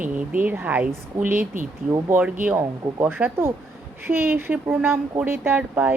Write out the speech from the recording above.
মেয়েদের হাই স্কুলে তৃতীয় বর্গে অঙ্ক কষাতো, সে এসে প্রণাম করে তার পায়ে।